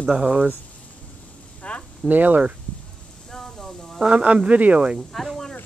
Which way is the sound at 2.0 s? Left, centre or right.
Right.